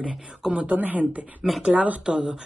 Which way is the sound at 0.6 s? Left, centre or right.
Right.